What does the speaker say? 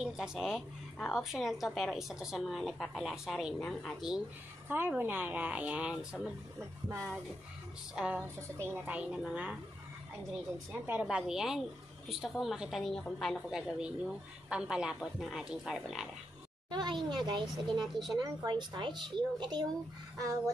Kasi optional to pero isa to sa mga nagpapalasa rin ng ating carbonara. Ayan. So, susutay na tayo ng mga ingredients niya. Pero bago yan, gusto kong makita ninyo kung paano ko gagawin yung pampalapot ng ating carbonara. So, ayun nga guys, lagyan natin siya ng cornstarch. Ito yung